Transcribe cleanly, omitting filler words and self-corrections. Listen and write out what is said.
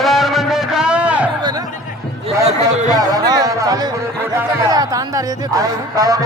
म्हणजे काय? आता अंधार येते.